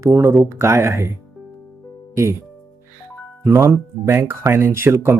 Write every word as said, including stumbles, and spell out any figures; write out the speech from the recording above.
पूर्ण रूप काय आहे? A, Non Bank Financial.